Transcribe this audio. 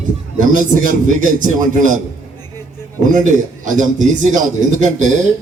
MLC గారు ఫ్రీగా ఇచ్చేయమంటున్నారు. ఉండండి, అది అంత ఈజీ కాదు. ఎందుకంటే